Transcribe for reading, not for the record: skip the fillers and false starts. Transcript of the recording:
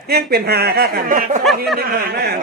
แห้งเป็นหาค่ะกันนี่เล็กหน่อยแม่